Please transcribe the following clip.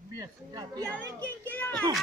Y a ver quién queda.